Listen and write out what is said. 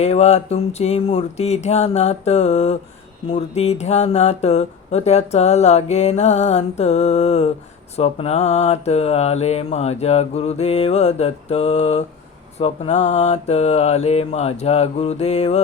देवा तुमची मूर्ती ध्यानात, मूर्ती ध्यानात, त्याचा लागेना अंत. स्वप्नात आले माझ्या गुरुदेव दत्त, स्वप्नात आले माझ्या गुरुदेव.